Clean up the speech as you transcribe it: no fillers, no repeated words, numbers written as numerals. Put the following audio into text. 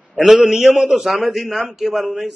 એનો તો નિયમ હતો, સામેથી નામ કહેવાનું નહીં.